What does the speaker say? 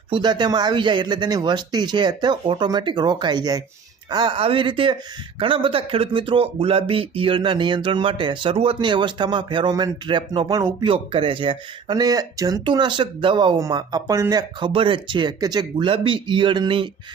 ફૂદા તેમાં આવી જાય એટલે તેની વસ્તી છે તે ઓટોમેટિક રોકાઈ જાય. આવી રીતે ઘણા બધા ખેડૂત મિત્રો ગુલાબી ઈયળના નિયંત્રણ માટે શરૂઆતની અવસ્થામાં ફેરોમેન ટ્રેપનો પણ ઉપયોગ કરે છે. અને જંતુનાશક દવાઓમાં આપણને ખબર જ છે કે જે ગુલાબી ઈયળની